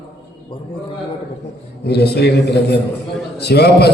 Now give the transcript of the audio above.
ಇವ್ರ ಹೆಸರು ಏನೈತೆ? ಶಿವಪ್ಪ.